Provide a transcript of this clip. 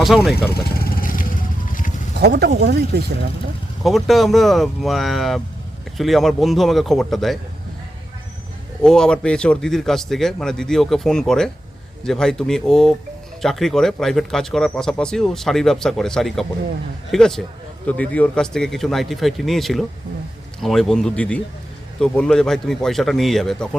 আশাও নেই কারোর কাছে। খবরটা কোথা থেকে পেয়েছিলেন আপনারা? খবরটা আমরা অ্যাকচুয়ালি আমার বন্ধু আমাকে খবরটা দেয়, ও আবার পেয়েছে ওর দিদির কাছ থেকে। মানে দিদি ওকে ফোন করে যে ভাই তুমি, ও চাকরি করে প্রাইভেট কাজ করার পাশাপাশি ও শাড়ির ব্যবসা করে, শাড়ি কাপড়ের, ঠিক আছে। তো দিদি ওর কাছ থেকে কিছু নাইটি ফাইটি নিয়েছিল, আমার এই বন্ধুর দিদি। তো বললো যে ভাই তুমি পয়সাটা নিয়ে যাবে। তখন।